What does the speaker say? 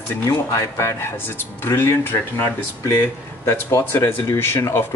The new iPad has its brilliant Retina display that sports a resolution of